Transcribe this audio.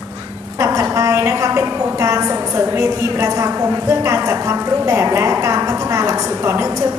ลำดับถัดไปนะคะเป็นโครงการส่งเสริมเวทีประชาคมเพื่อการจัดทำรูปแบบและการพัฒนาหลักสูตรต่อเนื่องเชื่อม